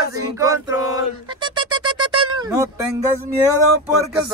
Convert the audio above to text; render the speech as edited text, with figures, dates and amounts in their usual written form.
Sin control. No tengas miedo porque